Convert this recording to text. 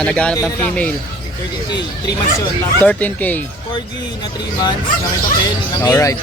Naghahanap ng female. 13K. 3 months yun. Tapos 13K. Corgi na 3 months na may papel. Na male. Alright.